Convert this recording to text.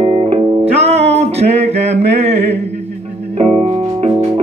Don't take that man.